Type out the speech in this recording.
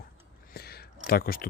Також тут.